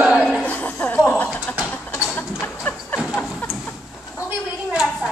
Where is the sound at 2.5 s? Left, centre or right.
Centre.